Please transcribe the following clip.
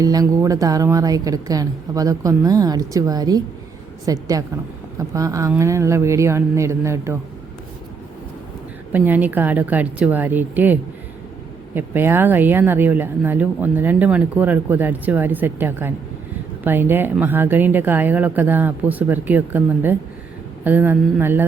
എല്ലാം കൂടെ താറുമാറായി കിടക്കുകയാണ്. അപ്പോൾ അതൊക്കെ ഒന്ന് അടിച്ചു വാരി സെറ്റാക്കണം. അപ്പോൾ അങ്ങനെയുള്ള വീഡിയോ ആണ് ഇന്ന് ഇടുന്നത് കേട്ടോ. അപ്പം ഞാൻ ഈ കാടൊക്കെ അടിച്ചു വാരിയിട്ട് എപ്പോഴാ കഴിയാന്നറിയൂല, എന്നാലും 1-2 മണിക്കൂർ എടുക്കും അത് അടിച്ചു വാരി സെറ്റാക്കാൻ. അപ്പോൾ അതിന്റെ മഹാഗണീന്റെ കായകളൊക്കെ അതാ അപ്പൂസ് പെറുക്കി വെക്കുന്നുണ്ട്. അത് നല്ല.